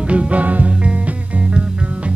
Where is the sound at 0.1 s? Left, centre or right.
Right.